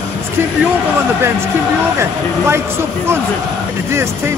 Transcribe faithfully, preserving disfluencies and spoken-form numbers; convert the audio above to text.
It's Kimpioka on the bench. Kimpioka, Wykes up front. Today's team.